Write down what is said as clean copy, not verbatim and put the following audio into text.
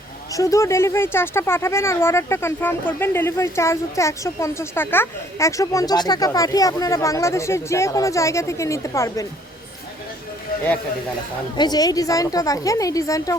শুধু ডেলিভারি চার্জটা পাঠাবেন আর অর্ডারটা কনফার্ম করবেন। ডেলিভারি চার্জ হচ্ছে 150 টাকা। 150 টাকা পাঠিয়ে আপনারা বাংলাদেশের যে কোনো জায়গা থেকে নিতে পারবেন। এই একটা ডিজাইন আছে। এই যে এই ডিজাইনটা দেখেন, এই ডিজাইনটাও।